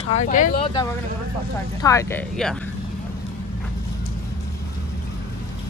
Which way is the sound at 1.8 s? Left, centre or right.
Centre.